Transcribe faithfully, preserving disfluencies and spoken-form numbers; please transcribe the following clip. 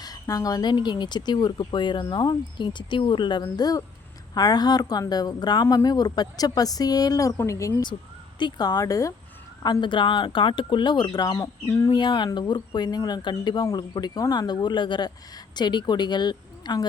நாங்கள் வந்து இன்றைக்கி எங்கள் சித்தி ஊருக்கு போயிருந்தோம். எங்கள் சித்தி ஊரில் வந்து அழகாக இருக்கும். அந்த கிராமமே ஒரு பச்சை பசேல்னு இருக்கும். நீங்கள் எங்கே சுற்றி காடு, அந்த கிரா காட்டுக்குள்ளே ஒரு கிராமம். உண்மையாக அந்த ஊருக்கு போயிருந்தீங்கன்னா கண்டிப்பாக உங்களுக்கு பிடிக்கும். நான் அந்த ஊரில் இருக்கிற செடி கொடிகள், அங்கே.